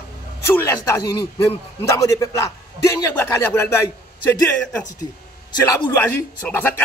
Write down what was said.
Sou Lèzetazini, men m ta mande pèp la, dènye bwa kale a pou l al bay, se de antite. Se laboujwazi, se anbasad.